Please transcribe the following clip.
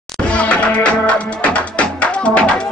(no speech)